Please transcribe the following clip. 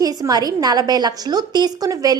చేసి మరీ 40 లక్షలు తీసుకుని.